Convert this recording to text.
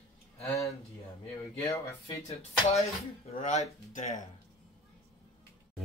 And yeah, here we go. I fitted 5 right there.